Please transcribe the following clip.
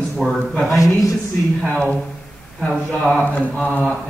Word, but I need to see how ja and ah.